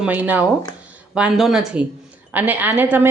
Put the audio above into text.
મહિનાઓ, વાંધો નથી. અને આને તમે